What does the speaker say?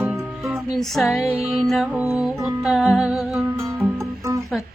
Minsa'y nauutal.